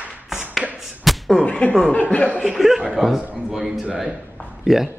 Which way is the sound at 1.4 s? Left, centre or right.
Centre.